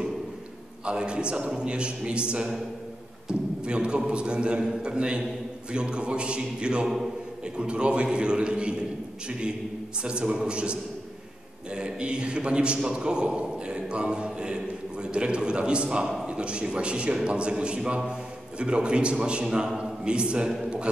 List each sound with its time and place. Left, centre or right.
0.8 s a man's voice: centre